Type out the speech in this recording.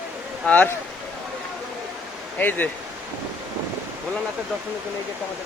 আর এই যে ভোলানাথের দর্শনের জন্য এই গেটটা আমাদের।